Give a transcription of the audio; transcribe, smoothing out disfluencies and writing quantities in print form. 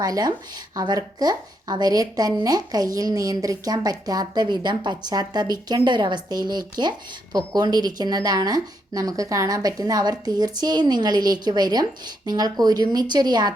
ഫലം അവർക്ക് അവരെ തന്നെ കയ്യിൽ നിയന്ത്രിക്കാൻ പറ്റാത്ത വിധം പശ്ചാത്തപിക്കേണ്ട ഒരവസ്ഥയിലേക്ക് പൊക്കോണ്ടിരിക്കുന്നതാണ് നമുക്ക് കാണാൻ പറ്റുന്നത്. അവർ തീർച്ചയായും നിങ്ങളിലേക്ക് വരും. നിങ്ങൾക്ക് ഒരുമിച്ചൊരു യാത്ര.